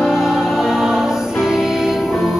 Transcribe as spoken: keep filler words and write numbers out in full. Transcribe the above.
Kasih-Mu.